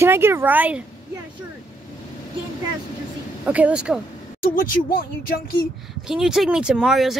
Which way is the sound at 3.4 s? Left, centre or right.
Centre.